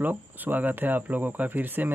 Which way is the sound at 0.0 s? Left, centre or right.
Right.